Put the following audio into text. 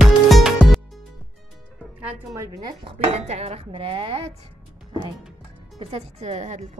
هانتوما البنات الخبيزه نتاعنا راه خمرات، هاي درتها تحت هاد.